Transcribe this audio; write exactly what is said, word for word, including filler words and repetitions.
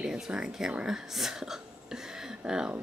Dance behind camera, so um,